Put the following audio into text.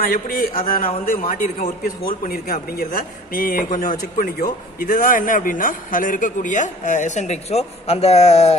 நான் எப்படி அதை நான் வந்து மாட்டியிருக்கேன், work piece hold பண்ணியிருக்கேன் அப்படிங்கிறத நீ கொஞ்சம் செக் பண்ணிக்கோ. இதுதான் என்ன அப்படின்னா அதில் இருக்கக்கூடிய எசென்ட்ரிக். ஸோ அந்த